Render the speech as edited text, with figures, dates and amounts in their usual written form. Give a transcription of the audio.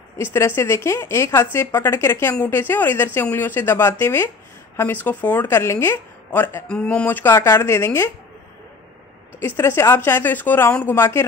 इस तरह से देखें, एक हाथ से पकड़ के रखें अंगूठे से और इधर से उंगलियों से दबाते हुए हम इसको फोल्ड कर लेंगे और मोमोज का आकार दे देंगे। तो इस तरह से आप चाहें तो इसको राउंड घुमा के।